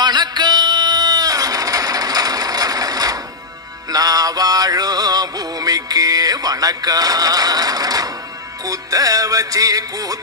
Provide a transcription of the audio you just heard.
வணக்கம். நான் வாழும் பூமிக்கு வணக்கம். குத்த வச்சு.